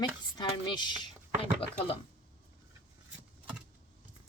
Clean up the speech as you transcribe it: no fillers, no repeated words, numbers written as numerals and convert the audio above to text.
İstermiş? Hadi bakalım.